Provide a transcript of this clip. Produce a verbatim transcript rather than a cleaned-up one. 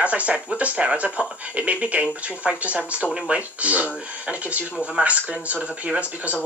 As I said, with the steroids, I put, it made me gain between five to seven stone in weight. Right. And it gives you more of a masculine sort of appearance because of